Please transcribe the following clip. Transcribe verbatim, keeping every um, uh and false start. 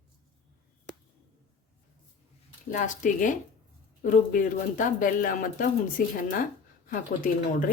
ಲಾಸ್ಟಿಗೆ ರುಬ್ಬಿರುವಂಥ ಬೆಲ್ಲ ಮತ್ತು ಹುಣಸೆ ಹಣ್ಣು ಹಾಕೋತೀನಿ ನೋಡ್ರಿ.